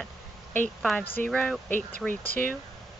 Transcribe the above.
850-832.